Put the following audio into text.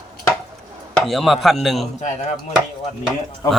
นี่เอามา 1,000 ใช่แล้วครับ มื้อนี้วันนี้ เอา